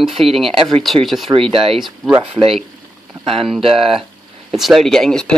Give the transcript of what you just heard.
I'm feeding it every 2 to 3 days, roughly, and it's slowly getting its